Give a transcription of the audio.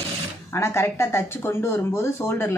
ஆனால் கரெக்டாக தச்சு கொண்டு வரும்போது ஷோல்டரில்.